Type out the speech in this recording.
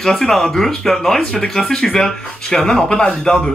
Crosser dans la douche. Puis non, je vais te crosser chez elle. Je suis comme, non, non, pas dans le lit, dans la douche.